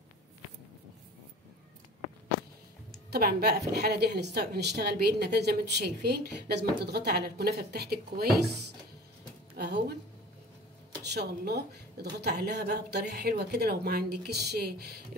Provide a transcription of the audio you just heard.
طبعا بقى في الحالة دي هنشتغل بايدنا كده زي ما أنتم شايفين. لازم تضغطي على الكنافه بتاعتك كويس اهو ان شاء الله. اضغطي عليها بقى بطريقة حلوة كده. لو ما عندكيش.